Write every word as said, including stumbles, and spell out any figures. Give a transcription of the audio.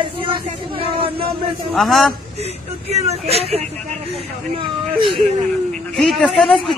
No, no me subo. Ajá. Yo quiero estar. No. Sí, te están escuchando.